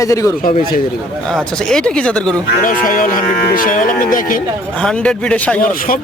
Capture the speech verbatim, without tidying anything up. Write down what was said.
সাইজের গরু। সব এই সাইজের গরু। আচ্ছা আচ্ছা, এইটা কি জাতের গরু? এটাও সাইওয়াল, হান্ড্রেড বিটের সাইওয়াল। আপনি দেখেন। হান্ড্রেড বিটের শাহিওয়াল। সব।